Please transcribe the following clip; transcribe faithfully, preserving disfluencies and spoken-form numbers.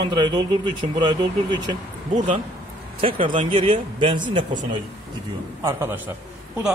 Mandırayı doldurduğu için, burayı doldurduğu için buradan tekrardan geriye benzin deposuna gidiyor arkadaşlar. Bu da